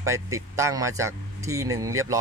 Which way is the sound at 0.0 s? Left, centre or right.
Centre.